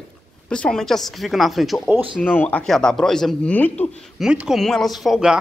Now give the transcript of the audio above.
Principalmente essas que ficam na frente, ou se não, aqui a da Bros, é muito, muito comum elas folgar.